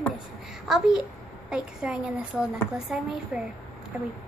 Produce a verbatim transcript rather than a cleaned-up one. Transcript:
I'll be like throwing in this little necklace I made for every